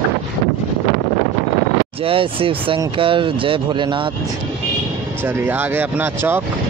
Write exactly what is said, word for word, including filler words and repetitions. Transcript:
जय शिव शंकर, जय भोलेनाथ। चलिए आ गए अपना चौक।